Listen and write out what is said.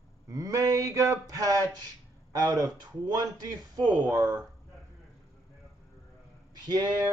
Mega patch out of 24. Pierre.